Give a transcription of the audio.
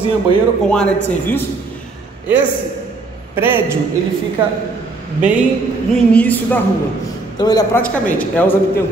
Banheiro com área de serviço. Esse prédio, ele fica bem no início da rua. Então ele é praticamente Elza Bittencourt.